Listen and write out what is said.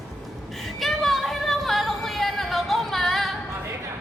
แกบอกให้เรามาโรงเรียนอะเราก็มา